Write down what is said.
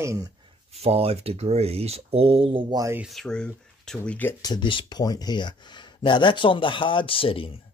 5 degrees all the way through till we get to this point here. Now that's on the hard setting.